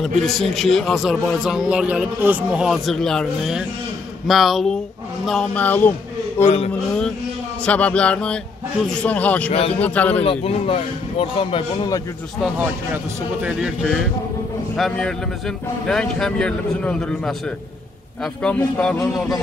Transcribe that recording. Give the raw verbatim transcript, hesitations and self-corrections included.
Bilsin ki, Azərbaycanlılar gəlib öz mühacirlərini məlum, naməlum ölümünü səbəblərini Gürcüstan hakimiyyətindən tələb edir. Bununla, bununla Orxan bəy, bununla Gürcüstan hakimiyyəti sübut eləyir ki, həm yerlimizin, nəinki həm yerlimizin öldürülməsi, Əfqan muxtarlığının orada.